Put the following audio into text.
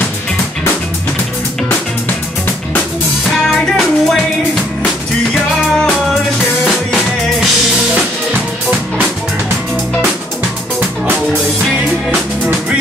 Tidal wave to your shore, yeah. Always.